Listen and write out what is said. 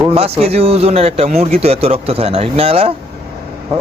5 KG ওজনের একটা মুরগি তো এত রক্ত থাকে না, ঠিক না এলা?